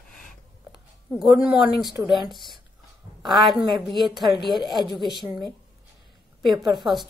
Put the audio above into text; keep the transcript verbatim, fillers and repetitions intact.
Good morning students, आज मैं B A third year education में paper first.